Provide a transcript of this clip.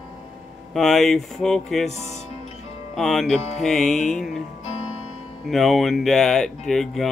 I focus on the pain, knowing that they're gone.